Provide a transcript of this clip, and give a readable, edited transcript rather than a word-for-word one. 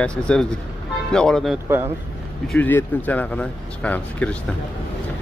Гостиница bizniki. Shunday oradan o'tib qo'yamiz. 307-anaqadan chiqamiz kirishdan.